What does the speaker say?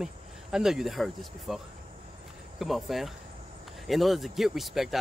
I know you've heard this before. Come on, fam. In order to get respect out